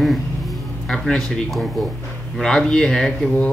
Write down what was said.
अपने शरीकों को। मुराद ये है कि वो।